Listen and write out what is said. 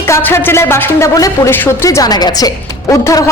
কাছাড় জেলার বাসিন্দা বলে পুলিশ সূত্রে জানা গেছে। উদ্ধার।